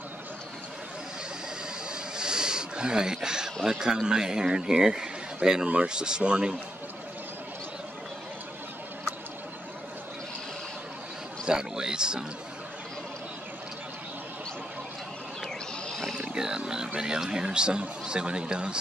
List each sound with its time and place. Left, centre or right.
1.9 s a sound: centre
3.6 s speech: centre
11.4 s speech: centre
15.9 s wild animals: centre
16.2 s speech: centre